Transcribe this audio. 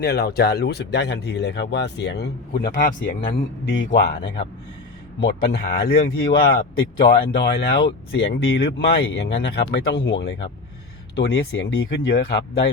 เนี่ยเราจะรู้สึกได้ทันทีเลยครับว่าเสียงคุณภาพเสียงนั้นดีกว่านะครับ หมดปัญหาเรื่องที่ว่าติดจอ Android แล้วเสียงดีหรือไม่อย่างนั้นนะครับ ไม่ต้องห่วงเลยครับ ตัวนี้เสียงดีขึ้นเยอะครับได้